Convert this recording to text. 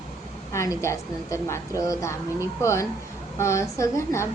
आणि त्याचनंतर मात्र दामिनी पण सगळ्यांना.